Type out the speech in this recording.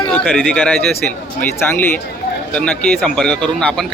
खरेदी करायची असेल, म्हैस चांगली आहे, तर नक्की संपर्क करून आपण.